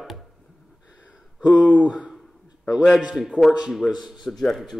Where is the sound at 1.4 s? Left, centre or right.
Right.